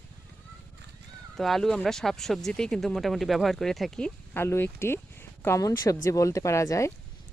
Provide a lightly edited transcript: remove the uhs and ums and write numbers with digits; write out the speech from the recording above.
তো আলু আমরা সব সবজিতেই কিন্তু মোটামুটি ব্যবহার করে থাকি। আলু একটি কমন সবজি বলতে পারা যায়।